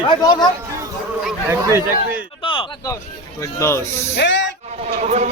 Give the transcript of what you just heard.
এক পিস, এক পিস। 1 10।